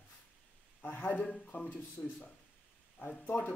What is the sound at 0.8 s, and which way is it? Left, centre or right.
Speech, left.